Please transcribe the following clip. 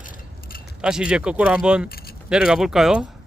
다시 이제 거꾸로 한번 내려가 볼까요?